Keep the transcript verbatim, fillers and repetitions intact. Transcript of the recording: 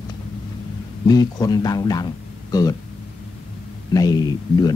มีคนดังๆเกิด ในเดือน